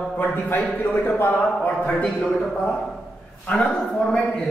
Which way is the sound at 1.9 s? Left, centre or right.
Centre.